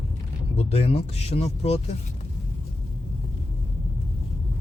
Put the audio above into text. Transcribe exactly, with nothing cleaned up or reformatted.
Будинок, що навпроти.